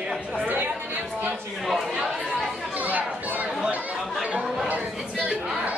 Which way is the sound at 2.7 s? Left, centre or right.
Right.